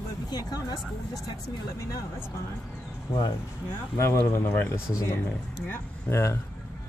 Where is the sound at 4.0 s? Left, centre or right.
Left.